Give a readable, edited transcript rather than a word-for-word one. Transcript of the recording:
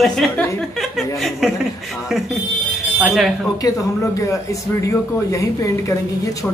Sorry भैया नहीं बोले। अच्छा ओके, तो हम लोग इस वीडियो को यहीं पे एंड करेंगे। ये छोटा।